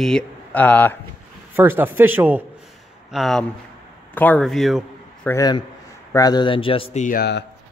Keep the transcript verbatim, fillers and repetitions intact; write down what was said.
Uh, first official um, car review for him, rather than just the uh,